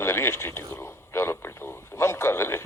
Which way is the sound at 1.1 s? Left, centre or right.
Left.